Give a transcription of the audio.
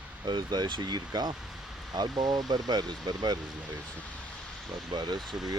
Zdaje się Irga albo Berberys, Berberys zdaje się. Berberys, czyli